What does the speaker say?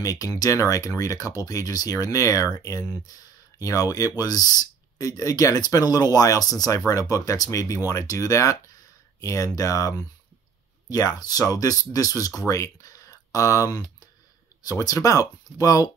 Making dinner, I can read a couple pages here and there. And, you know, it was, again, it's been a little while since I've read a book that's made me want to do that. And, yeah, so this was great. So what's it about? Well,